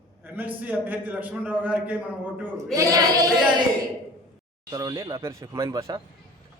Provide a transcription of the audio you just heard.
MLC అభ్యర్థి లక్ష్మణరావు గారికి మనం ఓటు. నమస్కారం అండి, నా పేరు షేక్ హుమాయూన్ బాషా.